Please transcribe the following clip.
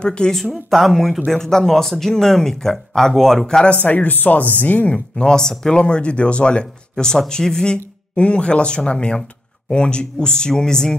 Porque isso não tá muito dentro da nossa dinâmica. Agora, o cara sair sozinho, nossa, pelo amor de Deus, olha, eu só tive um relacionamento onde os ciúmes